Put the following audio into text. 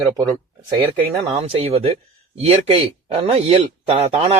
பொருள். செயற்கைனா நாம் செய்வது, இயற்கைனா இயல் தானா.